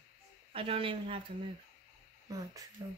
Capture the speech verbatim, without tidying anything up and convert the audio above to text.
I don't even have to move. Not true.